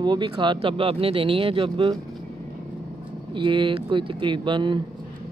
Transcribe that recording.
वो भी खाद तब आपने देनी है जब ये कोई तकरीबन।